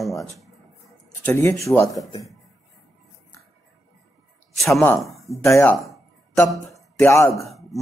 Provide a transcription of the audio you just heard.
हूं आज। तो चलिए शुरुआत करते हैं। क्षमा, दया, तप, त्याग,